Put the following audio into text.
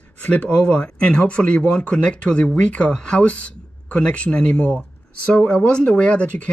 flip over and hopefully won't connect to the weaker house connection anymore. So I wasn't aware that you can